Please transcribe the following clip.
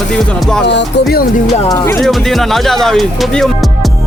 မသိဘူးဆိုတော့သွားပြီ။ ကိုပြမသိဘူးလား။ ကိုပြမသိဘူးတော့နောက်ကျသွားပြီကိုပြ။